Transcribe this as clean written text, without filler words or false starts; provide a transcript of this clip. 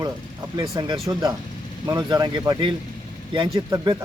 आपले संघर्षयोद्धा मनोज जरांगे पाटील यांची तब्येत.